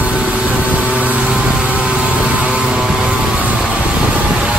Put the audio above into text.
(no speech)